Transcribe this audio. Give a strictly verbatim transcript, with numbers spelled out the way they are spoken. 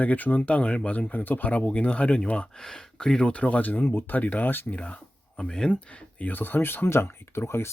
주는 땅을 맞은편에서 바라보기는 하려니와 그리로 들어가지는 못하리라 하시니라. 아멘. 이어서 삼십삼 장 읽도록 하겠습니다.